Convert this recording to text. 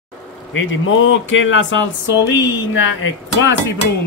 Vedi, mo che la salsolina è quasi pronta.